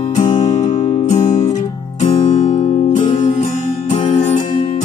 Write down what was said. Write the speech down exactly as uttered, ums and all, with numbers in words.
Yeah.